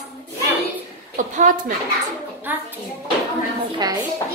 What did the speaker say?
Apartment. Apartment. Okay.